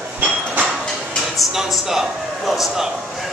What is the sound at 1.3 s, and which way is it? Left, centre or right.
A man's voice, centre.